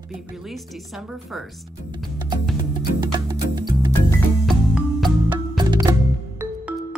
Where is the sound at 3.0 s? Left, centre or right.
Centre.